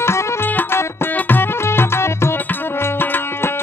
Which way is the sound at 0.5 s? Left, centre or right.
Left.